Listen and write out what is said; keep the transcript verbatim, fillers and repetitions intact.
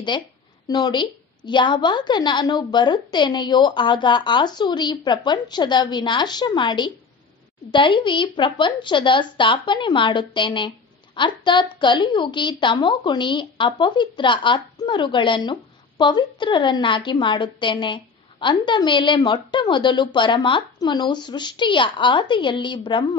ಇದೆ. ನೋಡಿ, ಯಾವಾಗ ನಾನು ಬರುತ್ತೇನೆಯೋ ಆಗ ಆಸೂರಿ ಪ್ರಪಂಚದ ವಿನಾಶ ಮಾಡಿ ದೈವಿ ಪ್ರಪಂಚದ ಸ್ಥಾಪನೆ ಮಾಡುತ್ತೇನೆ. ಅರ್ಥಾತ್ ಕಲಿಯುಗಿ ತಮೋಗುಣಿ ಅಪವಿತ್ರ ಆತ್ಮರುಗಳನ್ನು ಪವಿತ್ರರನ್ನಾಗಿ ಮಾಡುತ್ತೇನೆ. ಅಂದ ಮೇಲೆ ಮೊಟ್ಟ ಮೊದಲು ಪರಮಾತ್ಮನು ಸೃಷ್ಟಿಯ ಆದಿಯಲ್ಲಿ ಬ್ರಹ್ಮ.